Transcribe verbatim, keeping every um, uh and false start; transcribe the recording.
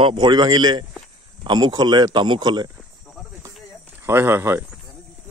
ভৰি ভাঙিলে, আমুক হ'লে, তামুক হ'লে। হয় হয় হয়।